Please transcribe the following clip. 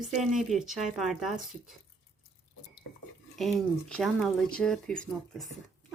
Üzerine bir çay bardağı süt. En can alıcı püf noktası.